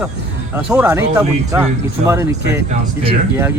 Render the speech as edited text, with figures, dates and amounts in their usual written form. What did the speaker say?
서울 안에 있다 보니까 주말은 이렇게 일찍 예약이.